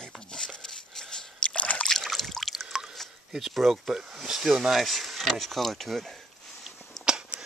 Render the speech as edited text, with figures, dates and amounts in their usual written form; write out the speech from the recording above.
It's broke, but it's still nice, nice color to it.